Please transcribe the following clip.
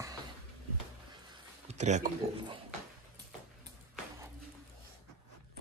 وتراكبوا.